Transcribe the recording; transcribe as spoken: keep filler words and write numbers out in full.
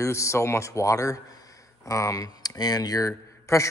So much water, um, and your pressure.